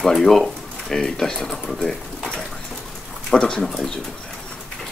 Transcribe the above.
配りをいたしたところでございます。私の方は以上でございます。